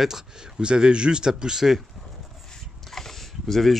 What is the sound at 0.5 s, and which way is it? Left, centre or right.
Speech, right.